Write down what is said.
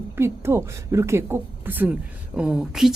6비토 이렇게 꼭 무슨 귀.